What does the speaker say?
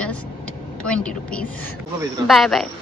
Just 20 rupees. Bye bye.